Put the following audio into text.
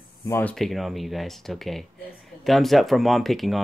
Mom's picking on me, you guys. It's okay. Thumbs up for mom picking on.